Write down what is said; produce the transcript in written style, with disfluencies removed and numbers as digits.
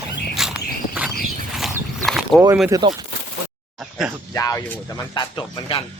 โอ้ยมือถือตก ยาวอยู่แต่มันตัดจบเหมือนกัน